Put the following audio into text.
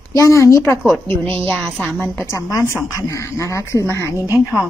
ย่านางนี่ปรากฏอยู่ในยาสามัญประจำบ้านสองขนานนะคะ คือมหานินแท่งทอง